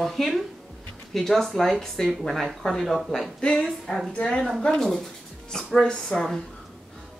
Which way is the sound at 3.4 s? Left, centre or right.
Centre.